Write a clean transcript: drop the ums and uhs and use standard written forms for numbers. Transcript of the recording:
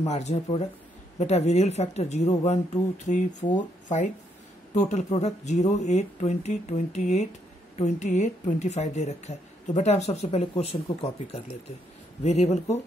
Marginal product. बेटा variable factor 0 1 2 3 4 5, total product 0 8 20 28 28 25 दे रखा है। तो बेटा हम सबसे पहले क्वेश्चन को कॉपी कर लेते हैं, वेरिएबल को।